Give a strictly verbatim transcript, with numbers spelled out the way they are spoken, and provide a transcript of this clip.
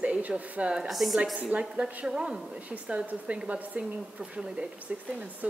The age of, uh, I think, like, like, like Sharon, she started to think about singing professionally at the age of sixteen, and so.